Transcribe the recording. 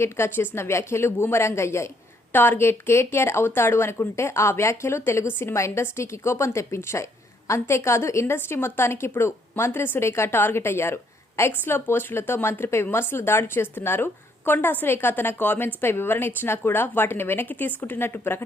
గా చేసిన వ్యాఖ్యలు బూమరాంగ్ అయ్యాయి. టార్గెట్ కేటీఆర్ అవుతాడు అనుకుంటే ఆ వ్యాఖ్యలు తెలుగు సినిమా ఇండస్ట్రీకి కోపం తెప్పించాయి. అంతేకాదు, ఇండస్ట్రీ మొత్తానికి ఇప్పుడు మంత్రి సురేఖ టార్గెట్ అయ్యారు. ఎక్స్ లో పోస్టులతో మంత్రిపై విమర్శలు దాడి చేస్తున్నారు. కొండా సురేఖ తన కామెంట్స్ పై వివరణ ఇచ్చినా కూడా వాటిని వెనక్కి తీసుకుంటున్నట్టు.